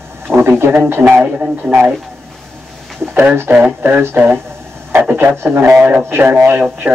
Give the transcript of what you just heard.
Will be given tonight, Thursday, at the Judson Memorial Church.